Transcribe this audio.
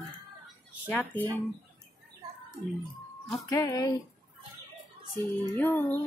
Shopping. Okay. See you.